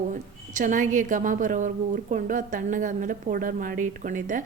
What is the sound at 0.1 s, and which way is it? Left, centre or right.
A woman's voice, right.